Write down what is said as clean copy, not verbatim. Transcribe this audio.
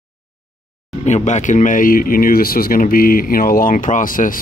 Back in May, you knew this was going to be, a long process.